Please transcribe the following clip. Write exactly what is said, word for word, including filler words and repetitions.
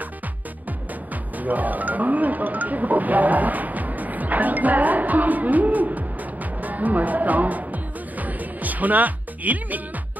음, 음, 맛있다. 천하 일미.